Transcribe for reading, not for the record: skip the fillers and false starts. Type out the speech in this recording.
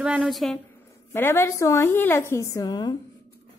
કરવાનું છે, બરાબર? સો અહીં લખીશું.